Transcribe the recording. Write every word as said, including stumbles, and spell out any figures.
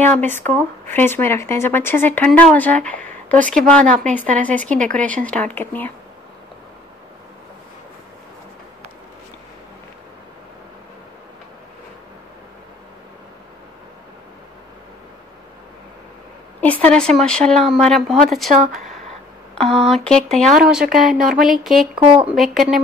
अब इसको फ्रिज में रखते हैं। जब अच्छे से ठंडा हो जाए तो उसके बाद आपने इस तरह से इसकी डेकोरेशन स्टार्ट करनी है। इस तरह से माशाल्लाह हमारा बहुत अच्छा आ, केक तैयार हो चुका है। नॉर्मली केक को बेक करने में।